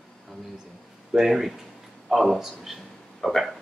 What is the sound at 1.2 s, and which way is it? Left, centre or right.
Speech, centre.